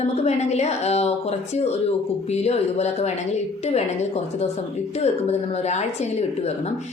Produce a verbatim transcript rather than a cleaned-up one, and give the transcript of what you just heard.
നമുക്ക് വേണമെങ്കിൽ കുറച്ച് ഒരു കുപ്പിയിലോ ഇതുപോലൊക്കെ വേണമെങ്കിൽ ഇട്ട് വേണമെങ്കിൽ കുറച്ച് ദിവസം ഇട്ട് വെക്കുമ്പോൾ നമ്മൾ ഒരാഴ്ചയെങ്കിലും ഇട്ട് വെക്കണം.